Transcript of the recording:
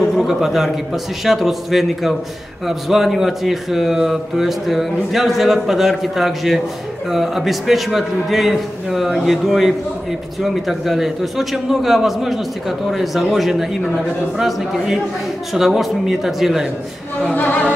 Друга подарки, посещать родственников, обзванивать их, то есть людям сделать подарки также, обеспечивать людей едой, питьем и так далее. То есть очень много возможностей, которые заложены именно в этом празднике, и с удовольствием мы это делаем.